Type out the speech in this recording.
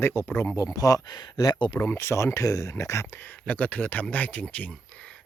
ได้อบรมบ่มเพาะและอบรมสอนเธอนะครับ แล้วก็เธอทำได้จริง ๆ